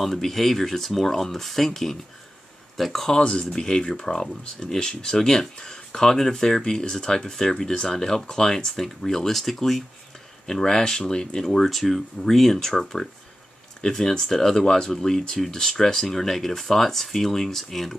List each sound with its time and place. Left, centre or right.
0.0 s speech: centre
3.1 s speech: left; by 9.8 s centre
10.4 s speech: centre